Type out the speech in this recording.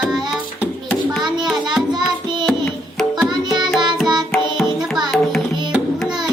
बाळा, मी पाण्याला जाते, पाण्याला जाते न पाणी घेऊन.